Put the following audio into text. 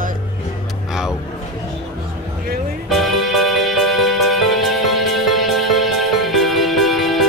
Out. Really?